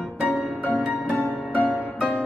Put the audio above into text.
(no speech)